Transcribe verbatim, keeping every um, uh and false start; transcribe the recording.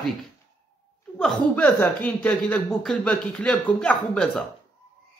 فيك. وخباثه كي انت كي ذاك بو كلبه كي كلابكم كاع خباثه.